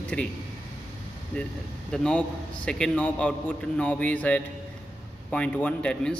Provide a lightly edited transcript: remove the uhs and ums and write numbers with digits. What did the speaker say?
3. The knob, second knob output knob is at 0.1, that means.